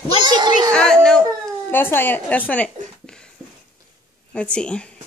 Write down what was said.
1, 2, 3. No, that's not it. That's not it. Let's see.